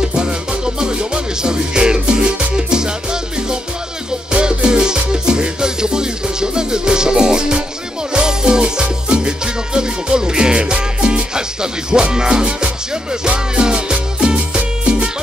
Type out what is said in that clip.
Para el vato Mame Giovanni San Miguel. Satán, mi compadre Copetes. Está dicho muy impresionante este sabor. Primos Locos. El chino Clásico Columiel. Hasta Tijuana. Siempre Fania.